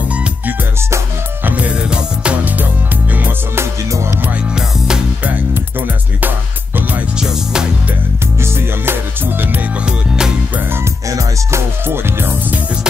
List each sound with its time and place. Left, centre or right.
0.1 s music: right
1.9 s music: centre
3.9 s music: right
4.6 s music: centre
6.2 s music: right
7.2 s music: centre
8.4 s music: right
9.8 s music: centre
11.1 s music: right
11.8 s music: right